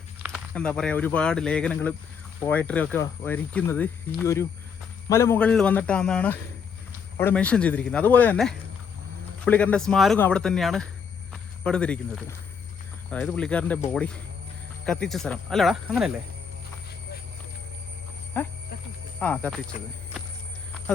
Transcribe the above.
എന്താ പറയുക, ഒരുപാട് ലേഖനങ്ങളും പോയട്രിയൊക്കെ വരിക്കുന്നത് ഈ ഒരു മലമുകളിൽ വന്നിട്ടാണെന്നാണ് അവിടെ മെൻഷൻ ചെയ്തിരിക്കുന്നത്. അതുപോലെ തന്നെ പുള്ളിക്കാരന്റെ സ്മാരകം അവിടെ തന്നെയാണ് പണിതിരിക്കുന്നത്. അതായത് പുള്ളിക്കാരന്റെ ബോഡി കത്തിച്ച സ്ഥലം അല്ലടാ, അങ്ങനെയല്ലേ? ആ, കത്തിച്ചത്.